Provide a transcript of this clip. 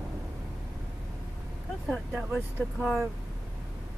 I thought that was the car.